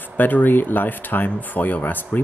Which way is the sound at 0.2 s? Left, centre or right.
Left.